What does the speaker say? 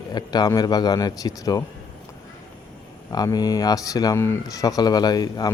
একটা আমের বাগানের চিত্র। আমি আসছিলাম সকালবেলায়।